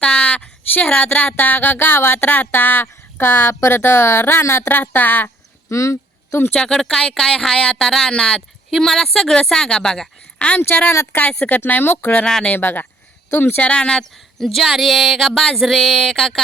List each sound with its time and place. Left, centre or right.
0.0 s a sound: left
3.7 s speech: left
4.9 s speech: left
5.6 s a sound: left
6.5 s a woman's voice: centre
10.3 s a sound: left
11.1 s speech: left
12.2 s a woman's voice: centre
12.5 s speech: left
13.6 s a woman's voice: left